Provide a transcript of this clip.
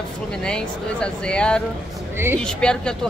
Fluminense, 2-0. E espero que a torcida